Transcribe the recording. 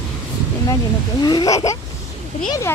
Imagine, okay. Really?